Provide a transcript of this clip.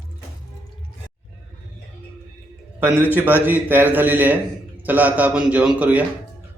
पनीरची भाजी तयार झालेली आहे. चला, आता आपण जेवण करूया.